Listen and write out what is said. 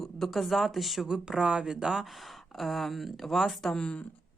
Доказати, що ви праві, да? Вас там.